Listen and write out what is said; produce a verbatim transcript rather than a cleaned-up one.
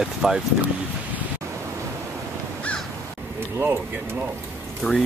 Five three. It's low, getting low. Three.